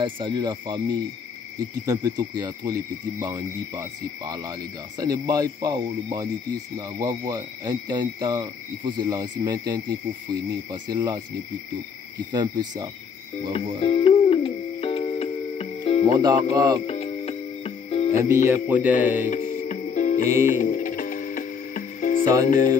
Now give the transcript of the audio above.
Salut la famille. Et qui fait un peu trop qu'il y a trop les petits bandits par-ci, par-là, les gars. Ça ne baille pas, oh, le banditisme, là. Vois, voir. Un temps, il faut se lancer, mais un temps, il faut freiner. Parce que là, ce n'est plus tôt. Qui fait un peu ça. Vois, voir. Monde arabe. Un billet Prodex. Et ça ne